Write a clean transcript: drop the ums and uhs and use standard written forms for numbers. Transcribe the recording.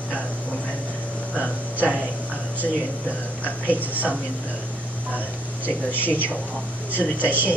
我们在资源的配置上面的这个需求哈，是不是在现